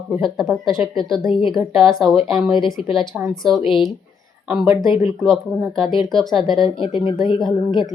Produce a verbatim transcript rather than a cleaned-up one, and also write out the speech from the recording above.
वापरू शकता, फक्त शक्यतो दही हे घट्ट असावं, यामुळे रेसिपीला छान चव येईल. आंबट दही बिलकुल वापरू नका. दीड कप साधारण येथे मी दही घालून घेतले.